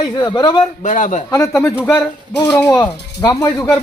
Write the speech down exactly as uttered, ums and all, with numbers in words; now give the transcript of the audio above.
છે, બરાબર? બરાબર. અને તમે જુગાર બહુ રમો, ગામમાં જુગાર.